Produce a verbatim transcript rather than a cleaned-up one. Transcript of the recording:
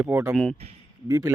పోవటము, BP.